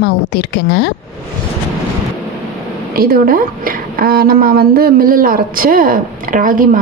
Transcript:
ஊற்றிருக்கேங்க. இதோட நம்ம வந்து மில்லில் அரைச்ச ராகி.